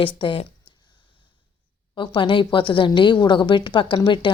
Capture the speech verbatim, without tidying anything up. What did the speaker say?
వేస్తే ఒక పని అయిపోతుందండి. ఉడకబెట్టి పక్కన పెట్టాను.